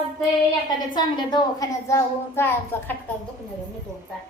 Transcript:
ते एखाद्या चांगल्या दवाखान्यात जाऊन कायमचा खटका दुखण्याचा मिटवून टाक.